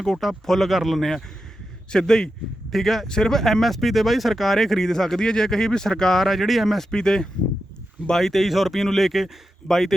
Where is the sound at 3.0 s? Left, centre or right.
Centre.